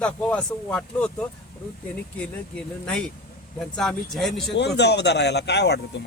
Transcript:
दाखवावं असं वाटलं होतं, परंतु त्यांनी केलं गेलं नाही. त्यांचा आम्ही जाहीर निषेध करतो. कोण जबाबदार आहे याला, काय वाटतं तुम्हाला?